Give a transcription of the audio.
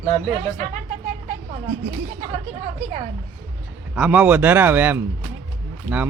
નાનલી એટલે સામાન તો તેને જ મળવાનું. બીજું તો હરખી હરખી જવાનું. આમાં વધારે આવે એમ. ના.